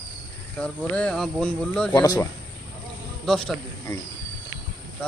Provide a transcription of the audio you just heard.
তারপরে আমার বোন বললো যে কটার সময়? 10টার দিকে।